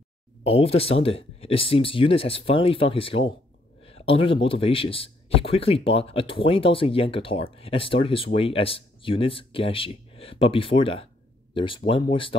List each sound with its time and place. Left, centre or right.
0.4 s speech: left